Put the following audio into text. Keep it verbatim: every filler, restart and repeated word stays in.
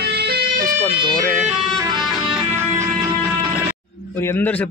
उसको हम धो रहे हैं। और ये अंदर से।